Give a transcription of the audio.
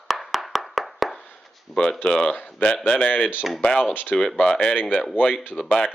But that added some balance to it by adding that weight to the back.